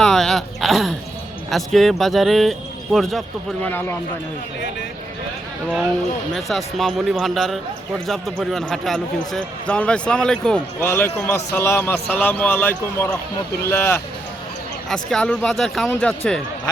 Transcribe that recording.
আজকে বাজারে পর্যাপ্ত পরিমাণ আলু আমদানি হয়েছে এবং মেসার্স মামুনি ভান্ডার পর্যাপ্ত পরিমাণ হাটে আলু কিনছে। জামাল ভাই, আসসালামু আলাইকুম। ওয়ালাইকুম আসসালাম, আসসালামু আলাইকুম রহমতুল্লাহ। আজকে আলুর বাজার কেমন যাচ্ছে?